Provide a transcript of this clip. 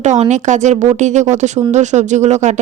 অনেক কাজের, বটি দিয়ে কত সুন্দর সবজিগুলো কাটে।